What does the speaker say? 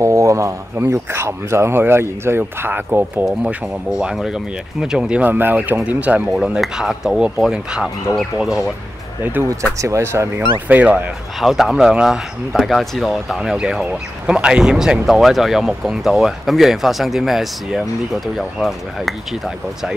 波噶嘛，咁要擒上去啦，然之後要拍個波，咁我從來冇玩過啲咁嘅嘢。咁啊重點係咩？個重點就係無論你拍到個波定拍唔到個波都好啦，你都會直接喺上面咁啊飛落嚟，考膽量啦。咁大家知道我膽有幾好啊。咁危險程度咧就有目共睹啊。咁若然發生啲咩事啊，咁呢個都有可能會係 E.G 大個仔。